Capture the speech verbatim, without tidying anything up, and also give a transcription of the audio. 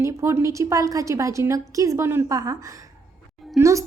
फोडणीची पालकाची भाजी नक्कीच बनवून पहा. नुसतं.